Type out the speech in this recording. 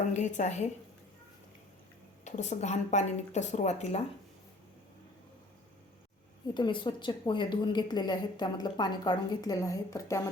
घ्यायचं आहे. थोडंसं घाण पाणी निघतं सुरुवातीला. इथे मी स्वच्छ पोहे धुवून घेतलेले आहेत, त्यामधलं पाणी काढून घेतलेलं आहे. तर त्यामध्ये.